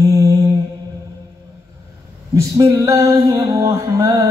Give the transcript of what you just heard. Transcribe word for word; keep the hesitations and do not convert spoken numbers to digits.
بسم الله الرحمن.